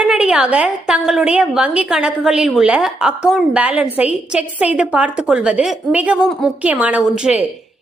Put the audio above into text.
உடனடியாக தங்களுடைய வங்கி கணக்குகளில் உள்ள அக்கவுண்ட் பேலன்ஸை செக் செய்து பார்த்துக் கொள்வது மிகவும் முக்கியமான ஒன்று.